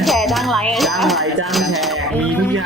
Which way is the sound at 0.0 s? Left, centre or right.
Centre.